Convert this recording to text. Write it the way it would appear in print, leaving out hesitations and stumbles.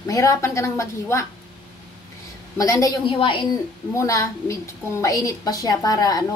Mahirapan ka nang maghiwa. Maganda yung hiwain muna kung mainit pa siya para ano.